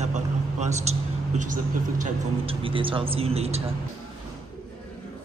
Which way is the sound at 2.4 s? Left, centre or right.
Centre.